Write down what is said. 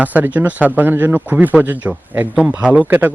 নার্সারির জন্য, ছাদ বাগানের জন্য খুবই প্রযোজ্য, একদম ভালো ক্যাটাগরি।